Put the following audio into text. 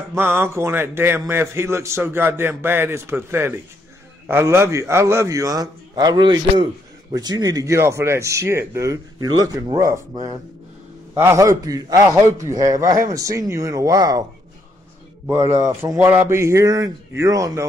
My uncle on that damn meth, he looks so goddamn bad, it's pathetic. I love you. I love you, Unc. I really do. But you need to get off of that shit, dude. You're looking rough, man. I hope you have. I haven't seen you in a while. But from what I be hearing, you're on the